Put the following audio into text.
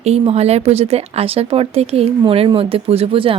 এই মহালয়ার পুজোতে আসার পর থেকেই মনের মধ্যে পুজো পুজো।